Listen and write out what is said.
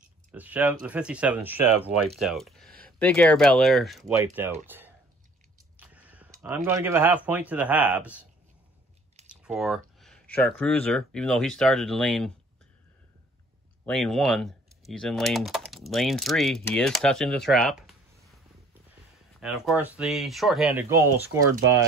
The 57 Chev wiped out. Big Air Bel Air wiped out. I'm going to give a half point to the Habs for Sharkruiser, even though he started in lane 1. He's in lane 3. He is touching the trap. And of course, the shorthanded goal scored by